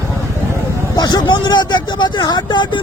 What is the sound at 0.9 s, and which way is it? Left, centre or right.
Vehicle, left.